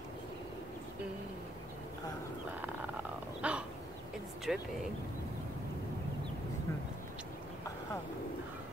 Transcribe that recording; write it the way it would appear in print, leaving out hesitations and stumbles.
Wow. It's dripping.